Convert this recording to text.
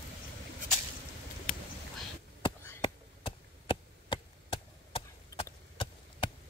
(no speech)